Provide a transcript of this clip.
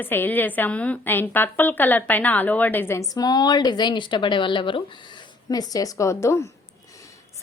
Sale చేసాము. And purple colour పైన all over design, small design ఇష్టపడే వాళ్ళు ఎవరు మిస్ చేసుకోవద్దు.